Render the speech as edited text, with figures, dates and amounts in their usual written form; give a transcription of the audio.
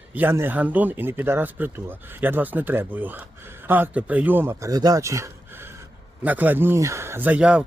Я не гандон і не підарас Притула. Я від вас не требую акти прийому, передачі, накладні, заявки.